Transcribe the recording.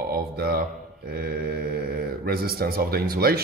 Of the resistance of the insulation.